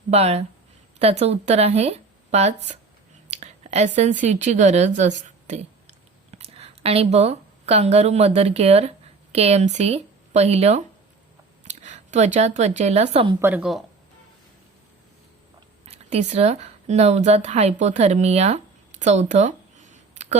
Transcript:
बाळ. त्याचं उत्तर आहे 5, SNCची गरज असते. आणि ब, kangaroo mother care, KMC. पहिलं, त्वचा त्वचेला संपर्क. तिसरं, नवजात हायपोथर्मिया. चौथं.